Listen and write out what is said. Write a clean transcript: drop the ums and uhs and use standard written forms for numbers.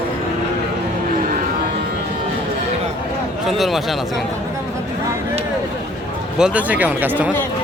সুন্দর মাসান আছে কিন্তু। বলতেছে কেমন কাস্টমার?